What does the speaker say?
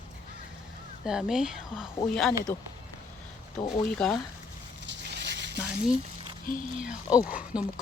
그 다음에 오이 안에도 또 오이가 많이, 어우, 너무.